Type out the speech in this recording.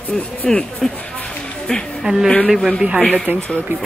I literally went behind the thing so the people.